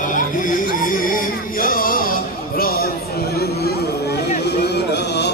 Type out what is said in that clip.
Ya.